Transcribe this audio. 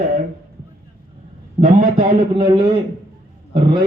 ನಮ್ಮ ತಾಲೂಕಿನಲ್ಲಿ.